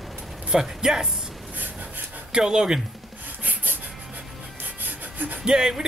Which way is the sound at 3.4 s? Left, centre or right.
Right.